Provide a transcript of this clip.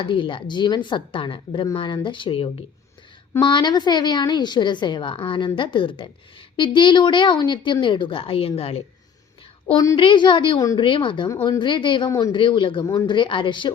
ജാതിയില്ല, ജീവൻ സത്താണ്. ബ്രഹ്മാനന്ദ ശിവയോഗി. മാനവ സേവയാണ് ഈശ്വര സേവ. ആനന്ദ തീർത്ഥൻ. വിദ്യയിലൂടെ ഔന്നത്യം നേടുക. അയ്യങ്കാളി. ഒன்றേ ജാതി ഒன்றേ മതം ഒன்றേ ദൈവം ഒன்றേ ഉലകം ഒன்றേ അരശ്.